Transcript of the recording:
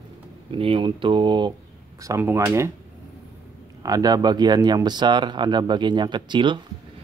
Ini untuk sambungannya. Ada bagian yang besar, ada bagian yang kecil.